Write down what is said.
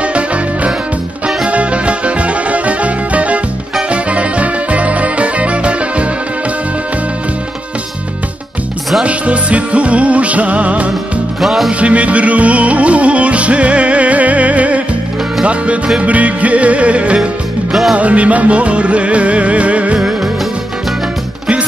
Zašto si tužan, kaži mi druže, kakve te brige danima more. Ti